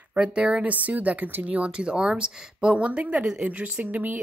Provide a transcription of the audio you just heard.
right there in his suit that continue onto the arms. But one thing that is interesting to me